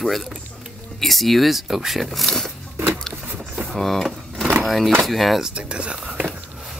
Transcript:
Where the ECU is. Oh shit. Well, I need two hands to take this out.